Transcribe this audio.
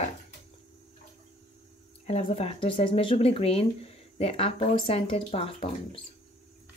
I love the fact that it says Miserably Green, the apple scented bath bombs.